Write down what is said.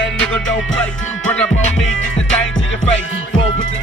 Nigga don't play. Run up on me, get the thing to your face. Roll with the